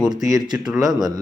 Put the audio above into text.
പൂർത്തീകരിച്ചിട്ടുള്ള നല്ല